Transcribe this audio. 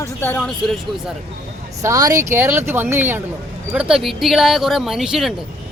താരമാണ് Suresh Gopi sir. Sir ഈ കേരളത്തിൽ വന്നു കഴിഞ്ഞാണ്ടല്ലോ ഇവിടുത്തെ വിഡ്ഢികളായ കുറേ മനുഷ്യരുണ്ട്.